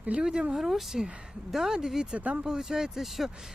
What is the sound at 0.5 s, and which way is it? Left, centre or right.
Speech, centre.